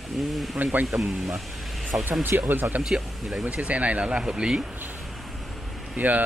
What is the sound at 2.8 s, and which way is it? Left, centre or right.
Speech, centre.